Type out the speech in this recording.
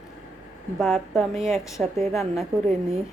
ভাত আমি একসাথে রান্না করে নিই।